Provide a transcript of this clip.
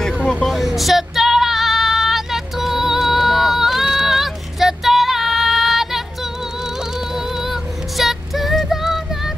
Je te donne tout, je te donne tout, je te donne.